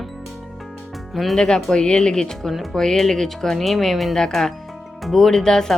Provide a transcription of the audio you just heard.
ముందుగా పొయ్యి వెలిగించుకొని మేము ఇందాక బూడిద.